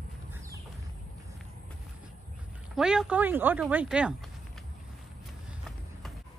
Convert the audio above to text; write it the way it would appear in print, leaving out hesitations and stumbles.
Why are you going all the way down?